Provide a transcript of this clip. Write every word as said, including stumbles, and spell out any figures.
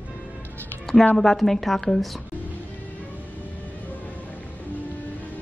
Now I'm about to make tacos.